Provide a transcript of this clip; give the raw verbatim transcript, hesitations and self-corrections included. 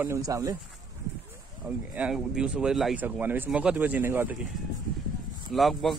पर्ने हुन्छ हामीले। यहाँ दिउँसोभरि लागिसक्यो भनेपछि म कति बजी हिँडेको घरदेखि? लगभग।